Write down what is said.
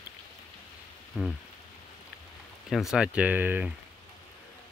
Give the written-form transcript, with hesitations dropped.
Ừ. Khen sai chế.